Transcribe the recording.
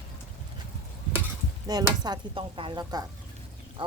ได้รสชาติที่ต้องการแล้วก็